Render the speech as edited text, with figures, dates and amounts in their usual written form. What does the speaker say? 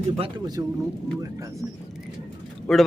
যে বাতে বসে উনু একটা আছে। ওটা।